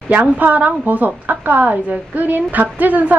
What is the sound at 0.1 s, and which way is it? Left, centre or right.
A woman's voice, right.